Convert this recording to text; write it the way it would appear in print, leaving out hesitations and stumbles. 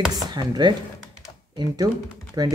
600 into 20.